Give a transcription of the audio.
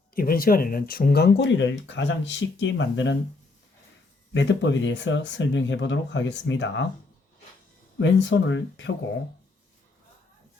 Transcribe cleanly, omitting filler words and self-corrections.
이번 시간에는 중간고리를 가장 쉽게 만드는 매듭법에 대해서 설명해 보도록 하겠습니다. 왼손을 펴고.